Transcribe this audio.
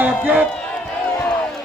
ยก